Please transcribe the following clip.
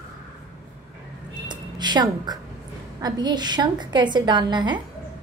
शंख। अब ये शंख कैसे डालना है?